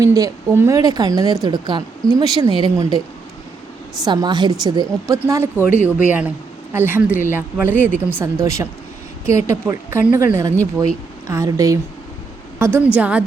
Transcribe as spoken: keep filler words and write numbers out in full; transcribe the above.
ന്റെ ഉമ്മയുടെ കണ്ണുനീർ തുടക്കാൻ നിമിഷ നേരം കൊണ്ട് സമാഹരിച്ചത് മുപ്പത്തിനാല് കോടി രൂപയാണ്. അൽഹംദുലില്ലാ, വളരെയധികം സന്തോഷം. കേട്ടപ്പോൾ കണ്ണുകൾ നിറഞ്ഞുപോയി ആരുടെയും. അതും ജാതി.